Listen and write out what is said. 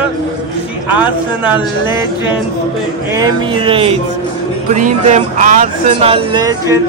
Și Arsenal Legends pe Emirates. Prindem Arsenal Legend.